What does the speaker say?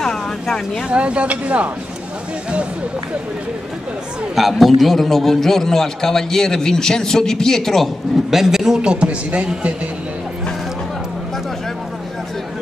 Tania? È andato di là. Ah, buongiorno, buongiorno al cavaliere Vincenzo Di Pietro, benvenuto presidente del...